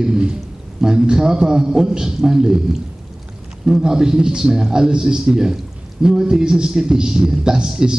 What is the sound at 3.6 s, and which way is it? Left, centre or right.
A man's voice, centre.